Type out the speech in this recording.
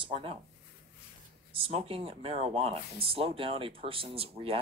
Or no? Smoking marijuana can slow down a person's reaction.